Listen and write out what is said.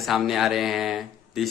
सामने आ रहे हैं।